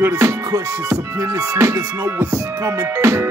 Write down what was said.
Good as a cush, it's up in this niggas know what's coming.